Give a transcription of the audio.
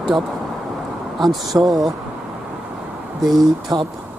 Up and saw the top.